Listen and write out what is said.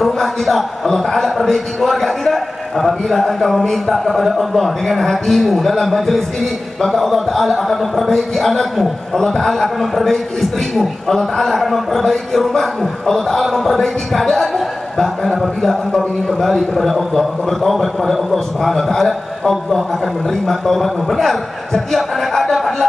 Rumah kita, Allah Ta'ala perbaiki keluarga kita. Apabila engkau meminta kepada Allah dengan hatimu dalam majelis ini, maka Allah Ta'ala akan memperbaiki anakmu, Allah Ta'ala akan memperbaiki istrimu, Allah Ta'ala akan memperbaiki rumahmu, Allah Ta'ala memperbaiki keadaanmu. Bahkan apabila engkau ingin kembali kepada Allah, engkau bertaubat kepada Allah Subhanahu Wa Ta'ala, Allah akan menerima taubatmu. Benar, setiap anak Adam adalah